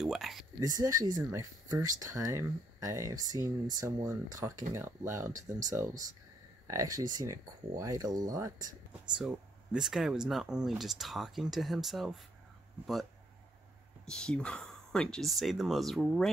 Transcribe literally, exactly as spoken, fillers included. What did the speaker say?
Whack. This actually isn't my first time I have seen someone talking out loud to themselves. I actually seen it quite a lot. So this guy was not only just talking to himself, but he would just say the most random.